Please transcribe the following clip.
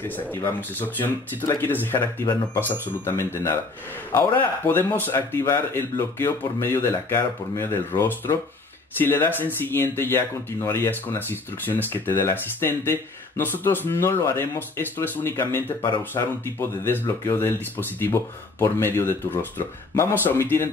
Desactivamos esa opción. Si tú la quieres dejar activa no pasa absolutamente nada. Ahora podemos activar el bloqueo por medio de la cara, por medio del rostro. Si le das en siguiente ya continuarías con las instrucciones que te da el asistente. Nosotros no lo haremos, esto es únicamente para usar un tipo de desbloqueo del dispositivo por medio de tu rostro. Vamos a omitir.